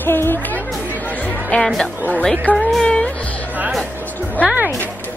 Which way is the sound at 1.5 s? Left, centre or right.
Left.